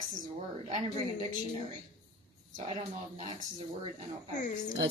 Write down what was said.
Is a word. I didn't bring a dictionary, so I don't know if Nox is a word, N-O-X.